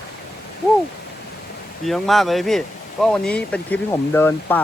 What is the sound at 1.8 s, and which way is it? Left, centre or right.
Speech, centre.